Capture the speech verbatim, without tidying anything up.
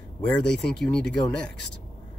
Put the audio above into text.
where they think you need to go next.